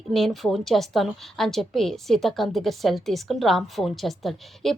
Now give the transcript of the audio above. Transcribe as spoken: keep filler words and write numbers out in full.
నేను ఫోన్ చేస్తాను అని చెప్పి సీతాకాంత్ దగ్గర సెల్ తీసుకుని రామ్ ఫోన్ చేస్తాడు. ఈ.